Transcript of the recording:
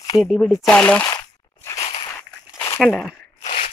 പിടി പിടിച്ചാലോ? കണ്ടോ?